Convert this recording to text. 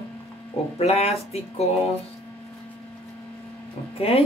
o plásticos. Ok.